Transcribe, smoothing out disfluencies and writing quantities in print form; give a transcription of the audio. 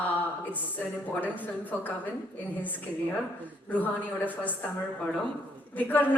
It's an important film for Kavin in his career. ருஹானியோட first Tamil படம். விகர்ண.